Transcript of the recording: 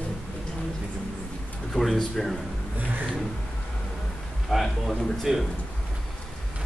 Intelligence. According to Spearman. All right, bullet number 2.